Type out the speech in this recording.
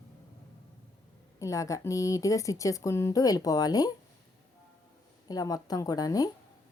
ఇలాగా నీట్గా స్టిచ్ చేసుకుంటూ వెళ్ళిపోవాలి ఇలా మొత్తం కూడాని.